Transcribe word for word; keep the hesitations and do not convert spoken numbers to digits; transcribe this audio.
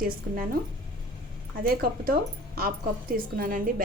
తీసుకున్నాను. అదే కప్పుతో హాఫ్ కప్పు తీసుకున్నానండి.